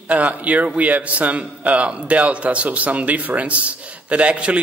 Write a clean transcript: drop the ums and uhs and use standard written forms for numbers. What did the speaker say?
Here we have some delta, so some difference, that actually